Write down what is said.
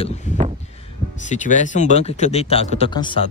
Se tivesse um banco aqui eu deitava, que eu tô cansado.